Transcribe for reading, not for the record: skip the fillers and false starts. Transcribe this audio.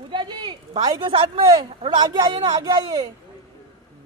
भाई के साथ में थोड़ा आगे आइए ना, आगे आइए।